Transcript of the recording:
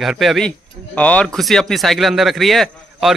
घर पे अभी, और खुशी अपनी साइकिल अंदर रख रही है और।